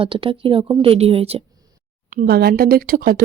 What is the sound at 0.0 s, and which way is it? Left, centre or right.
A woman's voice, right.